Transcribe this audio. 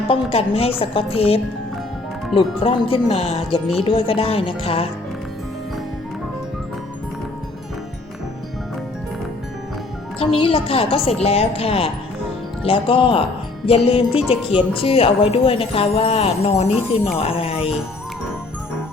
ป้องกันไม่ให้สกอตเทป หลุดร่อนขึ้นมาอย่างนี้ด้วยก็ได้นะคะ เท่านี้ละค่ะก็เสร็จแล้วค่ะ แล้วก็อย่าลืมที่จะเขียนชื่อเอาไว้ด้วยนะคะว่าหน่อนี้คือหน่ออะไร